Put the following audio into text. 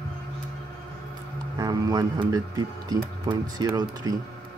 150.03.